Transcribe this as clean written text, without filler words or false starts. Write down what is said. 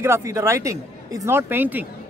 Calligraphy, the writing, is not painting.